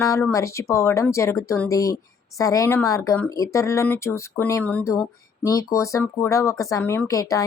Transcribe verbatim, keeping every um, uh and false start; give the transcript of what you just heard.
మరచిపోవడం జరుగుతుంది. సరైన మార్గం: ఇతరులను చూసుకునే ముందు నీ కోసం కూడా ఒక సమయం కేటాయించు.